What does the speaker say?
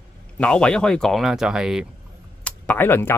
嗱，我唯一可以講啦，就係擺輪夾。